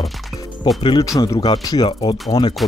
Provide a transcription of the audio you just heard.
Poprilično je drugačija od one kod